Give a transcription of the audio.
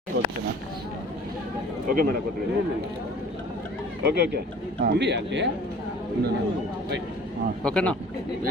ఓకేనా? Okay madam, కొద్దిగా. Okay okay ఉంది అంటే. ఓకేనా?